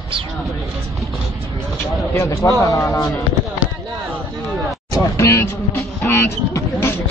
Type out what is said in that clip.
¿Qué no te jugaste? No, no, no.